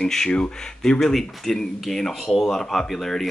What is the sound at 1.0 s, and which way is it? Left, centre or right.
Speech, centre.